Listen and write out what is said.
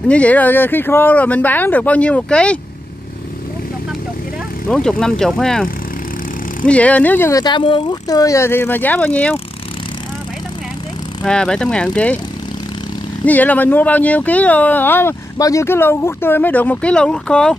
Như vậy rồi khi khô rồi mình bán được bao nhiêu một ký? 40 50 gì đó. 40 50 ha. Như vậy là nếu như người ta mua quất tươi rồi thì mà giá bao nhiêu? 7-8 ngàn ký. À, 7-8 ngàn ký. Như vậy là mình mua bao nhiêu ký lô, bao nhiêu ký lô quất tươi mới được 1 ký lô quất khô?